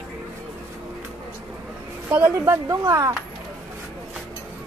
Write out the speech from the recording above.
Tagal ni Bandong ah.